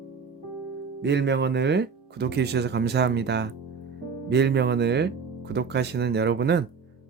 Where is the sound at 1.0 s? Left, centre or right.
Right.